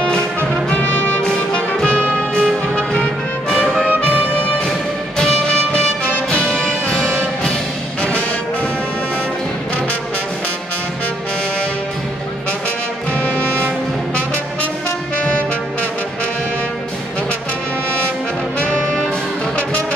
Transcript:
(no speech)